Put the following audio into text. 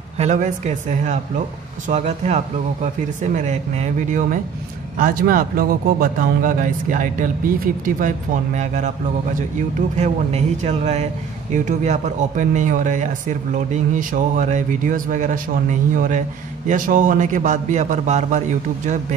Hello guys, कैसे हैं आप लोग। स्वागत है आप लोगों का फिर से मेरे एक नए वीडियो में। आज मैं आप लोगों को बताऊंगा गाइस कि itel P55 phone में अगर आप लोगों का जो यूट्यूब है वो नहीं चल रहा है, यूट्यूब यहाँ पर ओपन नहीं हो रहा है या सिर्फ लोडिंग ही शो हो रहा है, वीडियोस वगैरह शो नहीं हो रहे, या शो होने के बाद भी यहाँ पर बार बार यूट्यूब जो है।